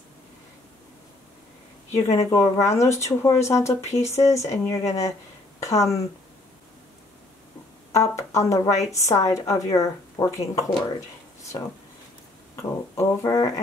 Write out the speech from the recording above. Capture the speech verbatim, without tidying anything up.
You're gonna go around those two horizontal pieces and you're gonna come up on the right side of your working cord. So go over.